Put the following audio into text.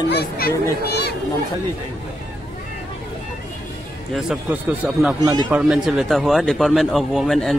ये सब कुछ कुछ अपना अपना डिपार्टमेंट से बैठा हुआ है। Department of Women and